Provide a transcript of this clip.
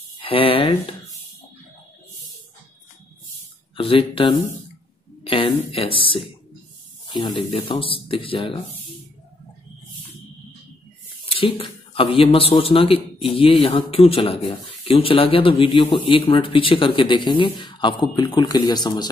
Had written an essay, यहां लिख देता हूं, दिख जाएगा। ठीक, अब ये मत सोचना कि ये यहां क्यों चला गया, क्यों चला गया, तो वीडियो को 1 मिनट पीछे करके देखेंगे, आपको बिल्कुल क्लियर समझ।